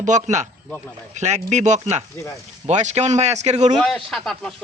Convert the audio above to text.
বকনা। বকনা ভাই। ফ্লেকভি বকনা। জি ভাই। বয়স কেমন ভাই আজকের গরু? বয়স 7-8 মাস।